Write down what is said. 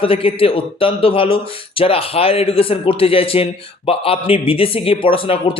আপনাদের ক্ষেত্রে অত্যন্ত ভালো। যারা হায়ার এডুকেশন করতে চাইছেন বা আপনি বিদেশে গিয়ে পড়াশোনা করতে।